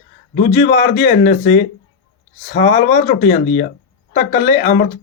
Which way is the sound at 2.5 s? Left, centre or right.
Centre.